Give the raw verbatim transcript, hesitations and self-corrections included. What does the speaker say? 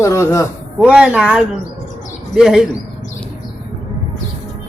કરો છો? કોઈ ના, હાલ બે હઈ.